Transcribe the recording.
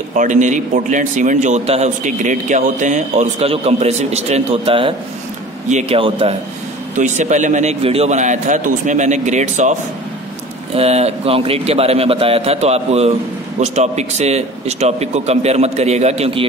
Ordinary Portland cement जो होता है उसके ग्रेड क्या होते हैं और उसका जो कंप्रेसिव स्ट्रेंथ होता है ये क्या होता है। तो इससे पहले मैंने एक वीडियो बनाया था, तो उसमें मैंने grades of concrete के बारे में बताया था। तो आप उस टॉपिक से इस टॉपिक को कंपेयर मत करिएगा क्योंकि ये